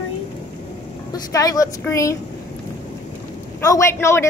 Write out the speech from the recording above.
The sky looks green. Oh wait, no, it